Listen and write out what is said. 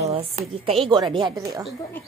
Oh, sige, kaigo na diha diri oh. Igo na.